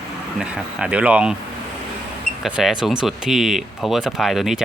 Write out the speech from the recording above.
นะครับเดี๋ยวลอง กระแสสูงสุดที่ power supply ตัวนี้จะ